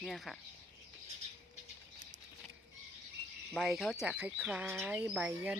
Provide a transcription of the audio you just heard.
เนี่ยค่ะ ใบเขาจะคล้ายๆใบย่า